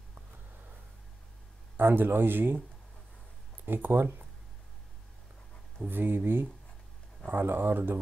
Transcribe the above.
عند ال IG equal VB على R.